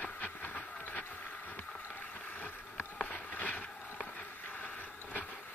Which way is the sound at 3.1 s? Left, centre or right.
Left.